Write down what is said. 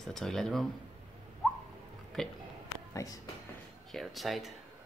The toilet room. Okay, nice. Here outside.